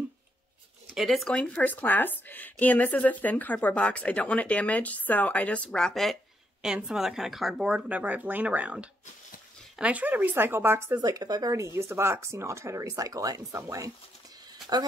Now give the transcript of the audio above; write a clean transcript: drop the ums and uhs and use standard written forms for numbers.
It is going first class, and this is a thin cardboard box. I don't want it damaged, so I just wrap it in some other kind of cardboard, whatever I've laying around. And I try to recycle boxes. Like if I've already used a box, you know, I'll try to recycle it in some way. Okay.